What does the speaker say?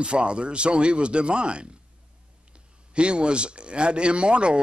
Father, so he was divine. He had immortal.